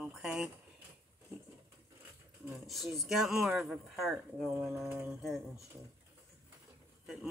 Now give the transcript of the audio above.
Okay? She's got more of a part going on, doesn't she? Bit.